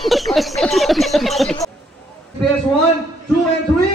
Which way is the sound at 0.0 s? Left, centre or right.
Centre.